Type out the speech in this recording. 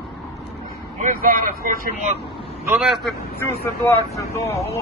Ми зараз хочемо донести цю ситуацію до голови.